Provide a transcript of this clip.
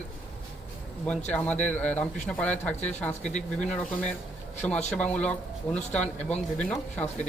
মঞ্চে আমাদের রামকৃষ্ণপাড়ায় থাকছে সাংস্কৃতিক বিভিন্ন রকমের সমাজসেবামূলক অনুষ্ঠান এবং বিভিন্ন সাংস্কৃতিক।